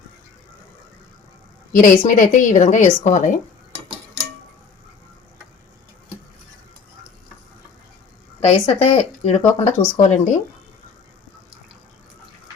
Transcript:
ఈ రైస్ మీద అయితే ఈ విధంగా వేసుకోవాలి. రైస్ అయితే విడిపోకుండా చూసుకోవాలండి.